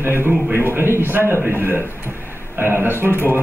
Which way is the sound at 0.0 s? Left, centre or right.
Right.